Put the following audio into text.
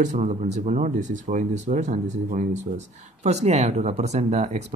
From the principal node, this is flowing this words and this is flowing this words. Firstly, I have to represent the expression.